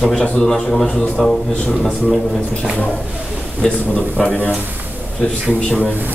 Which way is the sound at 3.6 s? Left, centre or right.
Centre.